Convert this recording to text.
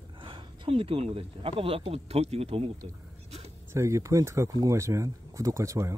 처음 느껴보는 거다, 진짜. 아까보다 더, 이거 더 무겁다. 자, 여기 포인트가 궁금하시면 구독과 좋아요.